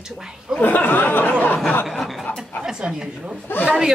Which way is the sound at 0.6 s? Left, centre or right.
Left.